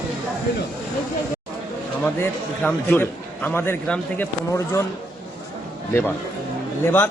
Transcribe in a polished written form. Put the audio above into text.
আমাদের গ্রাম থেকে 15 জন লেবার।